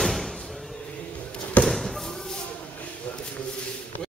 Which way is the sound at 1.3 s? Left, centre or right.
Left.